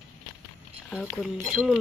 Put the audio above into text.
కొంచెం.